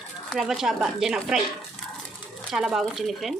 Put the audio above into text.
రవ్వ చేప జన ఫ్రై చాలా బాగా వచ్చింది ఫ్రెండ్స్.